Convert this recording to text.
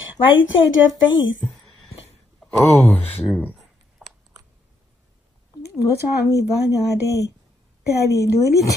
Why you change your face? Oh, shoot. What's wrong with me vlogging all day? 'Cause I didn't do anything.